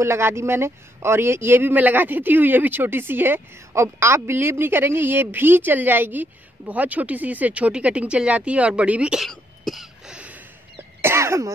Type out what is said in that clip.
लगा दी मैंने, और ये भी मैं लगा देती हूँ, ये भी छोटी सी है और आप बिलीव नहीं करेंगे ये भी चल जाएगी, बहुत छोटी सी, इससे छोटी कटिंग चल जाती है और बड़ी भी।